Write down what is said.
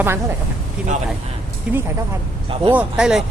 ประมาณเท่าไหร่ครับที่นี่ขาย 9,500 ที่นี่ขาย9,000โอ้ได้เลย